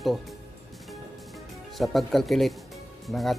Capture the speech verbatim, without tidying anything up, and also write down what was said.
Sa pag-calculate ng